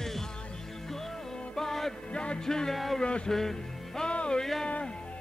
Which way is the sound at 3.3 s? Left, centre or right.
Centre.